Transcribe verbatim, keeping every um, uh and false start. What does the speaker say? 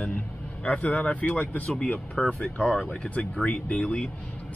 And after that, I feel like this will be a perfect car. Like, it's a great daily.